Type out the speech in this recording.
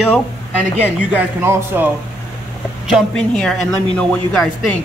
And again, you guys can also jump in here and let me know what you guys think.